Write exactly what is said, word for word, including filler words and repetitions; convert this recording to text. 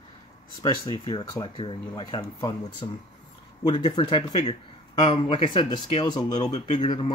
Especially if you're a collector and you like having fun with some, with a different type of figure. Um, like I said, the scale is a little bit bigger than the